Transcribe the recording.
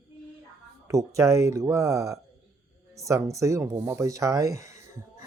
ถูกใจหรือว่า สั่งซื้อของผมเอาไปใช้